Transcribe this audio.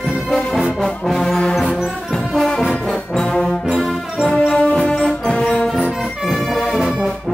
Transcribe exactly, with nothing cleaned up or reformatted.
(no speech)